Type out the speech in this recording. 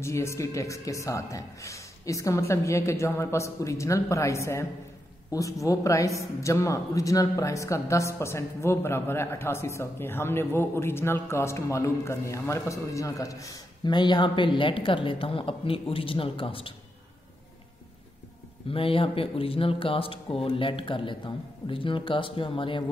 GST tax के साथ है। इसका मतलब यह है कि जो हमारे पास ओरिजिनल प्राइस है, उस वो प्राइस जमा ओरिजिनल प्राइस का 10% वो बराबर है 8800 के। हमने वो ओरिजिनल कास्ट मालूम करनी है। हमारे पास ओरिजिनल कास्ट, मैं यहाँ पे लेट कर लेता हूँ अपनी ओरिजिनल कास्ट। मैं यहाँ पे ओरिजिनल कास्ट को लेट कर लेता हूँ। ओरिजिनल कास्ट जो हमारे यहाँ।